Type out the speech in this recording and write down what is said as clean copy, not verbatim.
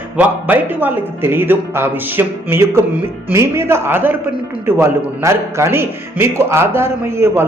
బయటి వాళ్ళకి తెలియదు ఆ విషయం. మీ మీద ఆధారపడినటువంటి వాళ్ళు ఉన్నారు, కానీ మీకు ఆధారమయ్యే వాళ్ళు.